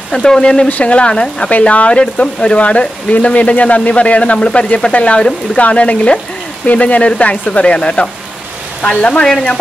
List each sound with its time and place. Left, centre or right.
0.1 s speech: centre
0.7 s speech: left
0.9 s speech: left
1.5 s speech: left
9.2 s speech: centre